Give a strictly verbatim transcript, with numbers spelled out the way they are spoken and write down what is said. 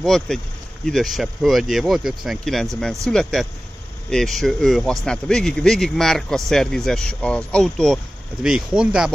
Volt egy idősebb hölgyé volt, ötvenkilencben született, és ő használta. Végig, végig márka szervizes az autó, tehát végig Hondába.